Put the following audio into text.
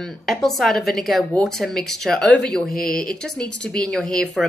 Apple cider vinegar water mixture over your hair. It just needs to be in your hair for